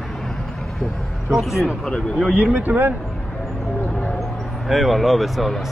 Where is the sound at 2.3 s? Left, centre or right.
Right.